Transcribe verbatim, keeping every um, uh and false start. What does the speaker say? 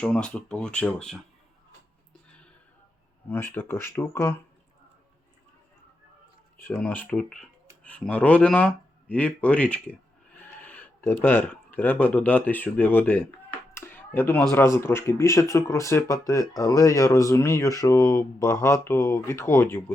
Що у нас тут вийшло? Ось така штука. Це у нас тут смородина і порічки. Тепер треба додати сюди води. Я думав зразу трошки більше цукру сипати, але я розумію, що багато відходів буде.